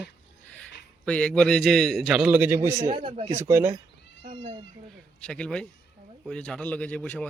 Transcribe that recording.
ভাই একবার এই যে ঝাড়ার লগে যে বইছে কিছু কয় না শাকিল ভাই? ওই যে ঝাড়ার লগে যে বসে।